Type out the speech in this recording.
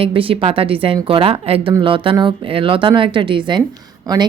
বেশি পাতা ডিজাইন করা, একদম লতানো লতানো একটা ডিজাইন, অনেক।